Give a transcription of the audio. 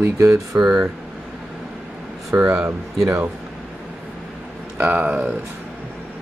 Good for you know,